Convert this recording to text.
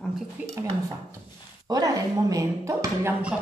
Anche qui abbiamo fatto. Ora è il momento, togliamo ciò.